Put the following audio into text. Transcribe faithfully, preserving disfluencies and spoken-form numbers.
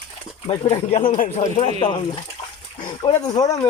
ভাই, কোথায় গেল না? সজনা না, ওরা তো ছোড়া।